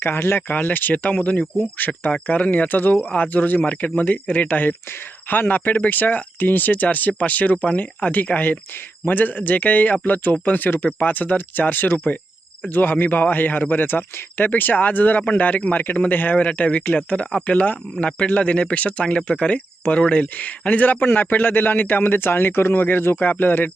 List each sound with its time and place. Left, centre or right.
0.0 s speech: left
1.1 s speech: left